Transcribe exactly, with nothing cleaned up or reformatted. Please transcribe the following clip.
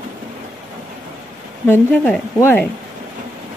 मानि थाखाय? Why?